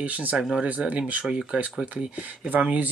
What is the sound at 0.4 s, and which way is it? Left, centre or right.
Speech, centre.